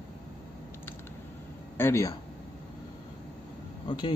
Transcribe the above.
Area. Okay.